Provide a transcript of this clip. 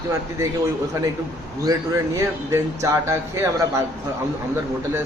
মাটি দেখে ওইখানে একটু ঘুরে টুরে নিয়ে দেন চা টা খেয়ে আমরা আমাদের হোটেলে।